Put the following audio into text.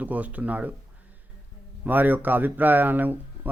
వస్తున్నాడు. వారి యొక్క అభిప్రాయాలను.